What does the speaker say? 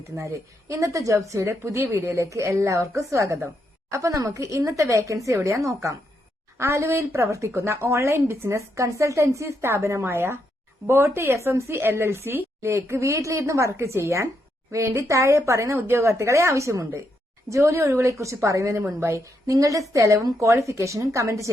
24. ഇന്നത്തെ ജോബ്സിയുടെ പുതിയ വീഡിയോയിലേക്ക് എല്ലാവർക്കും സ്വാഗതം. അപ്പൊ നമുക്ക് ഇന്നത്തെ വേക്കൻസി എവിടെയാ നോക്കാം. ആലുവയിൽ പ്രവർത്തിക്കുന്ന online business consultancy സ്ഥാപനമായ ബോട്ട് FMC LLC ലേക്ക് വീട്ടിലിരുന്ന് വർക്ക് ചെയ്യാൻ വേണ്ടി താഴെ പറയുന്ന ഉദ്യോഗാർത്ഥികളെ ആവശ്യമുണ്ട്. ജോലി ഒഴിവുകളെ കുറിച്ച് പറയുന്നതിന് മുൻപായി നിങ്ങളുടെ സ്ഥലവും ക്വാളിഫിക്കേഷനും കമന്റ്.